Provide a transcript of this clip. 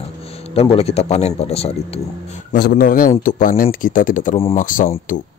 Dan boleh kita panen pada saat itu. Nah, sebenarnya untuk panen kita tidak terlalu memaksa untuk